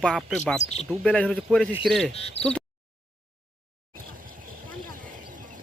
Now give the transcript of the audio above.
বাপ রে বাপ, ডুব বেলা ধরেছে, করেছিস কি রে? তুল।